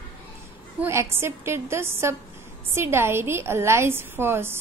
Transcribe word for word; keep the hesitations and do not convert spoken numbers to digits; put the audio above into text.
Who accepted the subsidiary allies first?